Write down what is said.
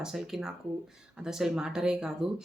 అసలుకి నాకు అది అసలు మ్యాటరే కాదు.